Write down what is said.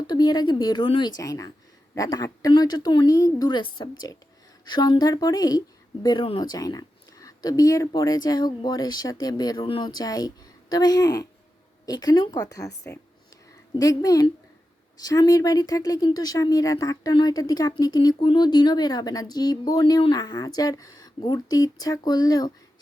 তো বিয়ের আগে বেরোনোই যায় না, রাত 8টা 9টা তো অনেক দূরের সাবজেক্ট, সন্ধ্যার পরেই বেরোনো যায় না। তো বিয়ের পরে যাই হোক বরের সাথে বেরোনো যায়। তবে হ্যাঁ, এখানেও কথা আছে, দেখবেন স্বামীর বাড়ি থাকলে কিন্তু স্বামী রাত 8টা 9টার দিকে আপনাকে নিয়ে কোনো দিনও বের হবে না, জীবনেও না। হাজার ঘুরতে ইচ্ছা করলেও।